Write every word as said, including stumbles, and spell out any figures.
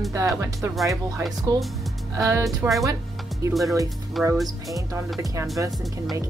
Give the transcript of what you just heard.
That went to the rival high school uh, to where I went. He literally throws paint onto the canvas and can make